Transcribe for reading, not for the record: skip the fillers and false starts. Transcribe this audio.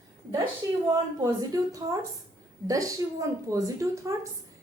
Does she want positive thoughts? Does she want positive thoughts?